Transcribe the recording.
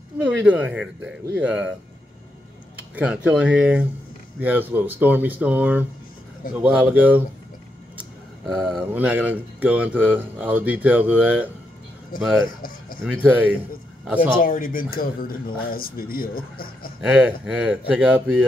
What are we doing here today? We kind of chilling here. We had this little stormy storm a while ago. We're not gonna go into all the details of that, but let me tell you, that's already been covered in the last video. Yeah, check out the.